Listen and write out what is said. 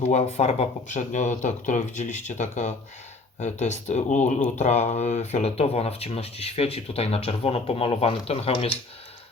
Była farba poprzednio, ta, którą widzieliście, taka, to jest ultrafioletowa, ona w ciemności świeci, tutaj na czerwono pomalowany. Ten hełm jest